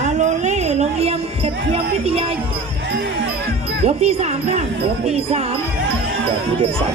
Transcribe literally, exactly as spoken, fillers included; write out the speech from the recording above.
โลเล่โรงเรียนกระเทียมวิทยา ยกที่สามค่ะยกที่สาม ก็ทีเด็ดสาม